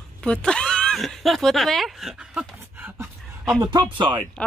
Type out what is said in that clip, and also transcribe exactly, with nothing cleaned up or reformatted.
Put, put where? On the top side.